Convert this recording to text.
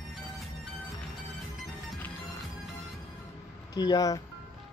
Kia.